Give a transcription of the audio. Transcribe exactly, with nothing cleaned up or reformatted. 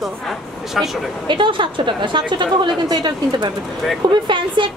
সাতশো টাকা। এটাও সাতশো টাকা। সাতশো টাকা হলে কিন্তু এটা কিনতে পারবেন। খুবই ফ্যান্সি।